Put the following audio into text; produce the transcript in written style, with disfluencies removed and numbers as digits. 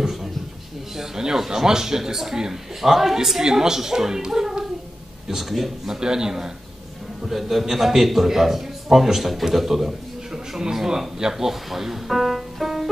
Что-нибудь. Санек, а можешь что-нибудь из Queen? А? Из Queen можешь что-нибудь? Из Queen? На пианино. Блять, дай мне напеть только. Помнишь что-нибудь оттуда? Ну, я плохо пою.